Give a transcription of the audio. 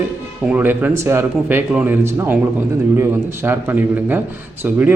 உங்களுடைய ஃப்ரெண்ட்ஸ் யாருக்கும் fake loan இருந்துச்சுன்னா அவங்களுக்கு வந்து இந்த வீடியோ வந்து ஷேர் பண்ணி விடுங்க. So video.